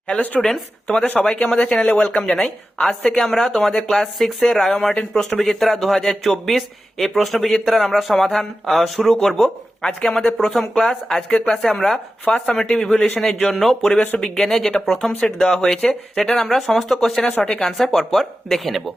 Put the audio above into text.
Hello students, তোমাদের সবাইকে আমাদের চ্যানেলে welcome জানাই। আজ থেকে আমরা তোমাদের ক্লাস 6-এর রায় মার্টিন প্রশ্নবিচিত্রা 2024 এই প্রশ্নবিচিত্রার আমরা সমাধান শুরু করব। আজকে আমাদের প্রথম ক্লাস। আজকের ক্লাসে আমরা ফার্স্ট সামেটিভ ইভ্যালুয়েশনের জন্য পরিবেশ বিজ্ঞানে যেটা প্রথম সেট দেওয়া হয়েছে সেটার আমরা সমস্ত কোশ্চেনের সঠিক আনসার পরপর দেখে নেব।